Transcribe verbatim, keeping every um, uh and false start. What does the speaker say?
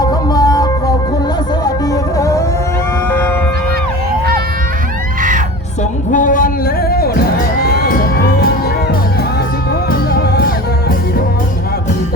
คำว่าขอบคุณและสวัสดีครับ สมควรแล้วนะสมควรแล้วนะสิขอลาญาติพี่น้องหาก